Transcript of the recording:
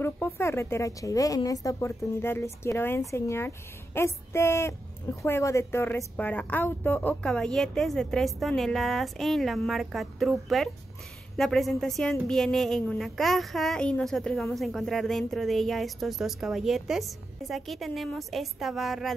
Grupo Ferretera HIV. En esta oportunidad les quiero enseñar este juego de torres para auto o caballetes de 3 toneladas en la marca Truper. La presentación viene en una caja y nosotros vamos a encontrar dentro de ella estos dos caballetes. Pues aquí tenemos esta barra.